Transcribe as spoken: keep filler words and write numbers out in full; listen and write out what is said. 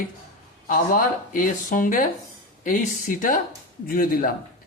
আবার এর সঙ্গে এই সিটা জুড়ে দিলাম।